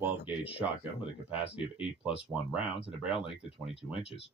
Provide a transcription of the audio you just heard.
12-gauge shotgun with a capacity of 8 plus 1 rounds and a barrel length of 22 inches.